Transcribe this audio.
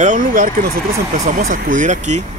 Era un lugar que nosotros empezamos a acudir aquí.